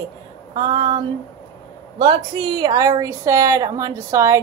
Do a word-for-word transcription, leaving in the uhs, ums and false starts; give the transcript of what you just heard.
Um, Luxie, I already said I'm undecided.